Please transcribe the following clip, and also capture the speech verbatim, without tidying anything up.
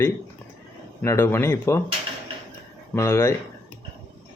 நடவு பண்ணி இப்போது மிளகாய்.